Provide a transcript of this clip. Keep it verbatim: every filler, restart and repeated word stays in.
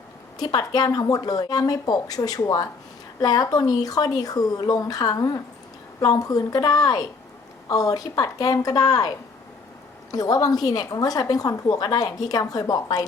ที่ปัดแก้มทั้งหมดเลย แก้มไม่โปะชัวร์ๆแล้วตัวนี้ข้อดีคือลงทั้ง รองพื้นก็ได้ เออที่ปัดแก้มก็ได้ หรือว่าบางทีเนี่ยก็ใช้เป็น contour ก็ได้อย่างที่แกมเคยบอกไป